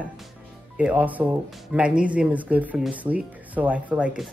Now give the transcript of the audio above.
It also, magnesium is good for your sleep. So I feel like it's